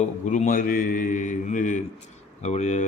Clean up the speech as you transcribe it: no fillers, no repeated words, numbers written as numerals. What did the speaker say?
குரு மாதிரி வந்து அவருடைய.